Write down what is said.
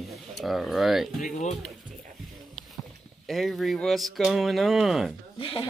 All right. Take a look. Avery, what's going on?